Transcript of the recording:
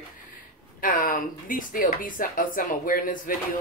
At least there'll be some awareness video.